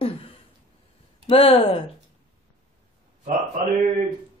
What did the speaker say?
ماهر. Funny.